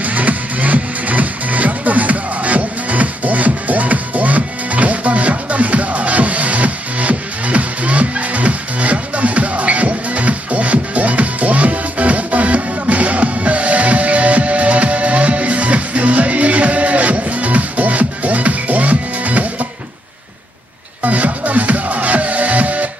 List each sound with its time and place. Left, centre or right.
0.0 s music: right
21.0 s music: right